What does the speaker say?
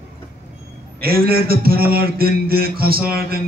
Evlerde paralar dendi, kasalar dendi.